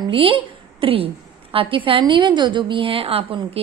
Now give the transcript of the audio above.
Family tree. आपकी family में जो जो भी हैं आप उनके।